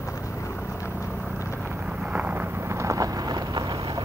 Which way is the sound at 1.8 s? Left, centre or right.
Centre.